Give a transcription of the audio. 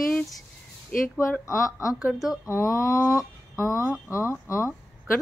एक बार आ आ कर दो, आ आ आ आ। कर।